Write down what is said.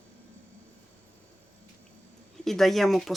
І даємо.